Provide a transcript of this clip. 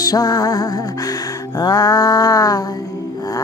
I.